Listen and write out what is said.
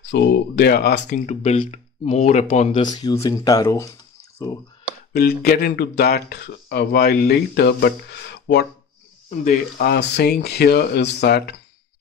So they are asking to build more upon this using Tarro. So we'll get into that a while later, but what they are saying here is that